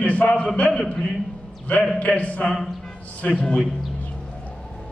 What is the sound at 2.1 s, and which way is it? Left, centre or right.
Speech, left.